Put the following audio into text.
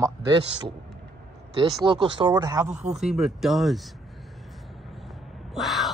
This local store would have a full theme, but it does. Wow.